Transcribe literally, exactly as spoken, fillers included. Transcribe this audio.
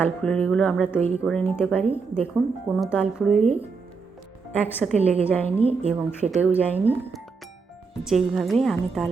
তাল ফুলুরিগুলো আমরা তৈরি করে নিতে পারি। দেখুন, কোনো তাল ফুলুরি একসাথে লেগে যায়নি এবং ফেটেও যায়নি। যেইভাবে আমি তাল।